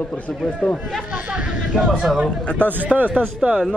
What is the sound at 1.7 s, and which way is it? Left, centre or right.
Speech, left.